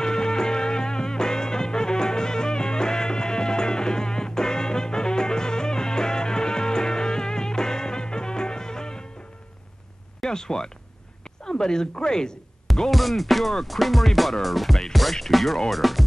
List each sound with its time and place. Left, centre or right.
0.0 s music: left
10.2 s speech: left
12.9 s music: centre